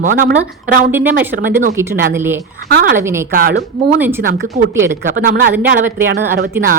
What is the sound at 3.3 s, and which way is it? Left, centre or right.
Speech, right.